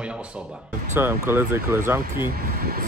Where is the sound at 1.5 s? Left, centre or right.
Right.